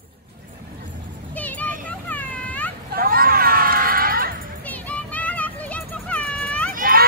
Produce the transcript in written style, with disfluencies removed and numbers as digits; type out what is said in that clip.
สีแดงเจ้าขา เจ้าขา สีแดงน่ารักหรือยังเจ้าขา